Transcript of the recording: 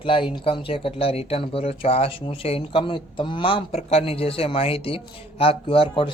કેટલા ઇન્કમ છે, કેટલા રિટર્ન ભરો છો, આ શું છે, ઇન્કમની તમામ પ્રકારની જે છે માહિતી આ ક્યુઆર કોડ.